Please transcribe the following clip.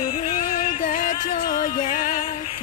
Joya.